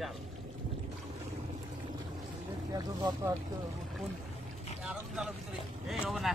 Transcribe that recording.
এই হবে না।